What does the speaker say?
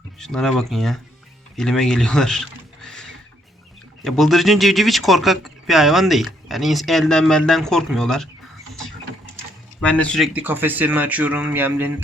Şunlara bakın ya. Elime geliyorlar. Ya bıldırcın civciv hiç korkak bir hayvan değil. Yani elden belden korkmuyorlar. Ben de sürekli kafeslerini açıyorum, yemlerini.